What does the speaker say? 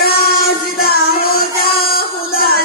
जुदा हो जा खुदा।